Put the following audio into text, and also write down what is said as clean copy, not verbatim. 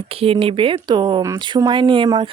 খেয়ে নিবে। তো সময় নিয়ে।